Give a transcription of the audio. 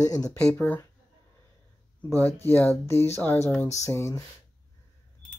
In the paper. But yeah, these eyes are insane.